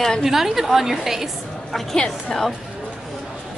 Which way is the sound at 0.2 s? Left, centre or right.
Centre.